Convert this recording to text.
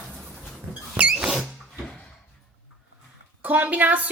Kombinasyon.